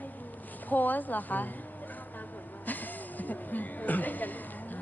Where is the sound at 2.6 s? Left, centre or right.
Left.